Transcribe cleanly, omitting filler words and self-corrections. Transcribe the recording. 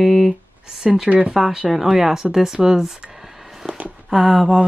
Century of Fashion. Oh yeah, so this was what